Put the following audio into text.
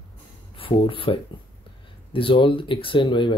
4, 5. These all x and y.